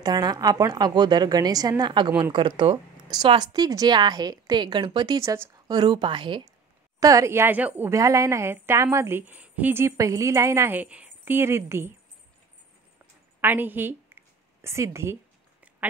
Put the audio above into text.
करताना आपण अगोदर गणेशांना आगमन करतो. स्वास्तिक जे आहे ते गणपतीचंच रूप आहे. तर या ज्या उभ्या लाईन आहेत त्यामधली ही जी पहिली लाईन आहे ती रिद्धी आणि ही सिद्धी.